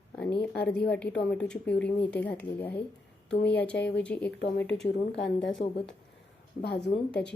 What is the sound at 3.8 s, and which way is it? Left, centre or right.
A woman's voice, left.